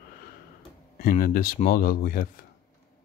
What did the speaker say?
In this model we have